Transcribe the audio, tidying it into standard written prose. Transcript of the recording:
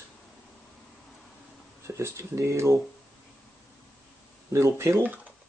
So just a little piddle.